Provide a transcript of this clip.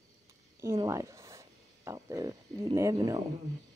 In life out there. You never know.